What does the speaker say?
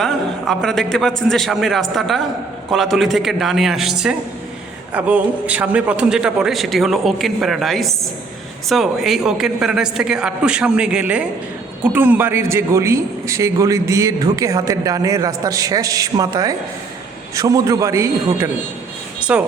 আপনারা দেখতে পাচ্ছেন যে সামনে রাস্তাটা কলাতলি থেকে ডানে আসছে এবং সামনে প্রথম যেটা পড়ে সেটি হলো oaken paradise. So এই ওকেন প্যারাডাইস থেকে আটটু সামনে গেলে কুটুমবাড়ির যে গলি, সেই গলি দিয়ে ঢুকে হাতের ডানে রাস্তার শেষ মাথায় সমুদ্রবাড়ি হোটেল। সো